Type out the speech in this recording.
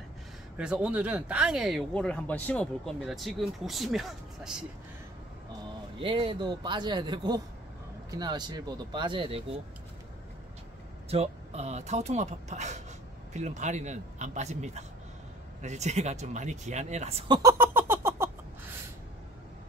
그래서 오늘은 땅에 요거를 한번 심어 볼 겁니다. 지금 보시면 사실 얘도 빠져야 되고 오키나와 실버도 빠져야 되고 저 타오토마 필름 바리는 안 빠집니다. 사실 제가 좀 많이 귀한 애라서.